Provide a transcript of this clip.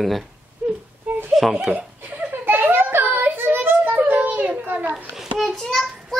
ね。シャンプー。大丈夫、すぐ近くにいるから。ね、ちなこ。